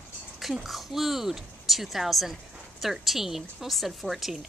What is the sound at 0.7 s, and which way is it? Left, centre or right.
A woman's voice, centre.